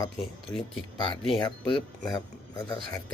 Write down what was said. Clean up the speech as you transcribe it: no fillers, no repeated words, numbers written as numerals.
ครับนี่ตัวนี้จิกปาดนี่ครับปึ๊บนะครับแล้วก็หัก